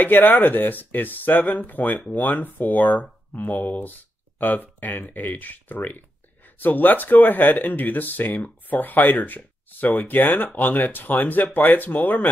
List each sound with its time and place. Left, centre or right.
0.0 s speech: left